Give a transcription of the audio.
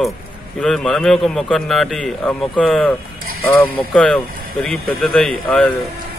ఈరోజు మనమే ఒక మొక్కను నాటి ఆ మొక్క పెరిగి పెద్దదై ఆ.